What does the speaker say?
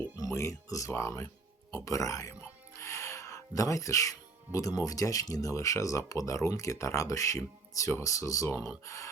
Ми з вами обираємо. Давайте ж будемо вдячні не лише за подарунки та радощі цього сезону.